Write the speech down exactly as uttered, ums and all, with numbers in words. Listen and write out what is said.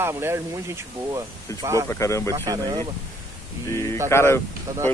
Mulher, muita gente boa. Gente boa pra caramba, pra Tina aí. Caramba. E, e tá cara, dando, tá dando.